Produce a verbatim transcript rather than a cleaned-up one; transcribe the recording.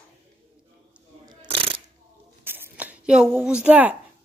Yo, what was that?